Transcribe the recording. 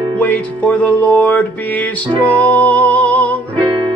Wait for the Lord, be strong.